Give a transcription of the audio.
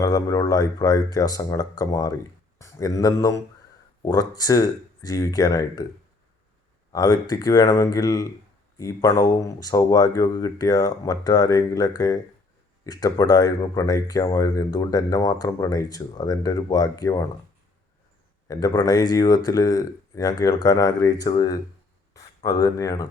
തമ്മിലുള്ള അഭിപ്രായ വ്യത്യാസങ്ങളൊക്കെ മാറി എന്നെന്നും ഉറച്ച് ജീവിക്കാനായിട്ട്. ആ വ്യക്തിക്ക് വേണമെങ്കിൽ ഈ പണവും സൗഭാഗ്യമൊക്കെ കിട്ടിയാൽ മറ്റാരെങ്കിലുമൊക്കെ ഇഷ്ടപ്പെടാമായിരുന്നു, പ്രണയിക്കാമായിരുന്നു. എന്തുകൊണ്ട് എന്നെ മാത്രം പ്രണയിച്ചു? അതെൻ്റെ ഒരു ഭാഗ്യമാണ്. എൻ്റെ പ്രണയ ജീവിതത്തിൽ ഞാൻ കേൾക്കാനാഗ്രഹിച്ചത് അത് തന്നെയാണ്.